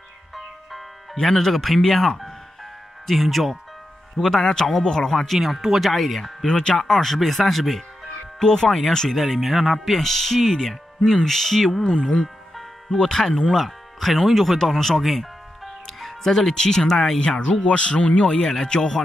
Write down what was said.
沿着这个盆边上进行浇。如果大家掌握不好的话，尽量多加一点，比如说加20倍、30倍，多放一点水在里面，让它变稀一点，宁稀勿浓。如果太浓了，很容易就会造成烧根。在这里提醒大家一下，如果使用尿液来浇花。